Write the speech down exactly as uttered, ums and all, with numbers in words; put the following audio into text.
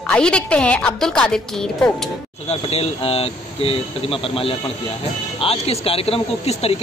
आइए देखते हैं अब्दुल कादिर की रिपोर्ट। सरदार पटेल के प्रतिमा पर माल्यार्पण किया है। आज के इस कार्यक्रम को किस तरीके